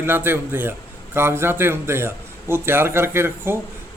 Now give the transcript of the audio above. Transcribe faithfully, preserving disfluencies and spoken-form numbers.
تے ہوندے آ، کاغذاں تے ہوندے آ، اوہ تیار کر کے رکھو۔